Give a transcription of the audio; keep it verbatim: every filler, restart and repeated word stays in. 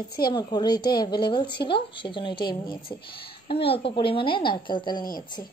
আমার ঘরে এটা অ্যাভেলেবেল ছিল, সেজন্য এটাই আমি নিয়েছি। আমি অল্প পরিমাণে নারকেল তেল নিয়েছি।